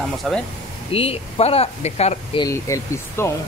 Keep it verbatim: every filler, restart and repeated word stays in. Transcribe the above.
Vamos a ver. Y para dejar el, el pistón.